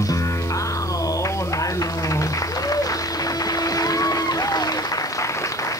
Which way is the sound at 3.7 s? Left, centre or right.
Left.